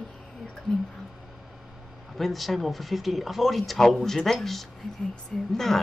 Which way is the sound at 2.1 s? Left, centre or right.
Centre.